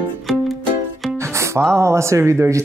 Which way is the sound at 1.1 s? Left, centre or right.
Right.